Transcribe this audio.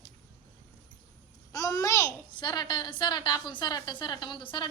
Mummy. सराटा सराटा, आपण सराटा सराटा म्हणतो, सराटा.